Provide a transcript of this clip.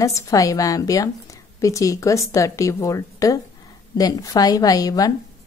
5 ampere, which equals 30 volt. Then 5 I1.